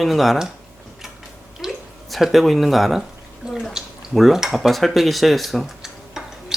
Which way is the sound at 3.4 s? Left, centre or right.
Centre.